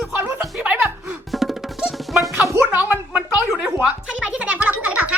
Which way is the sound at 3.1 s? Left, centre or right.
Centre.